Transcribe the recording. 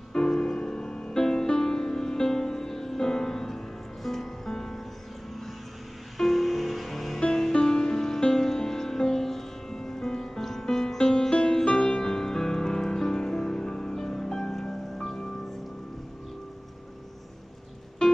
(no speech)